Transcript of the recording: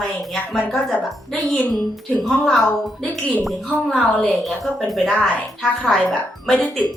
อย่างเงี้ยมันก็จะแบบได้ยินถึงห้องเราได้กลิ่นถึงห้องเราอะไรอย่างเงี้ยก็เป็นไปได้ ถ้าใครแบบไม่ได้ติด